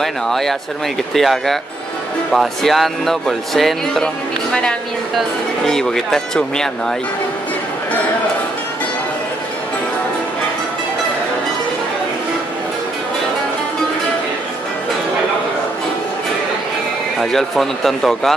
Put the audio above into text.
Bueno, voy a hacerme el que estoy acá paseando por el centro. Filmar a mí entonces. Sí, porque estás chusmeando ahí. Allá al fondo están tocando.